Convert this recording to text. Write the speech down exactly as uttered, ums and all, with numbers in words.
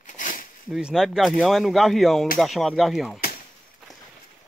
Do Snipe Gavião é no Gavião, um lugar chamado Gavião.